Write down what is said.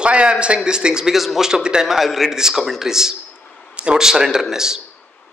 Why I am saying these things? Because most of the time I will read these commentaries about surrenderness.